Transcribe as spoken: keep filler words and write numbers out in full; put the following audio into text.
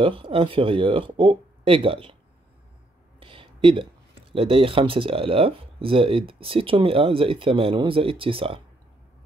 Inférieur ou égal. إذا لدي خمسة آلاف زائد ستمائة زائد ثمانون زائد تسعة.